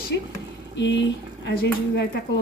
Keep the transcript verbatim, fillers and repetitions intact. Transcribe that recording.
E a gente vai estar colocando.